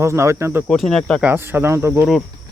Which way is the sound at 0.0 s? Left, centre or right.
Right.